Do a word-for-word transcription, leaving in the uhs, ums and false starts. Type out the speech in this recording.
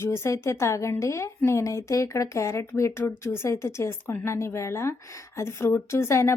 Juice అయితే తాగండి. నేనైతే ఇక్కడ carrot beetroot juice అయితే చేసుకుంటున్నాను ఈవేళ. అది ఫ్రూట్ జ్యూస్ అయినా.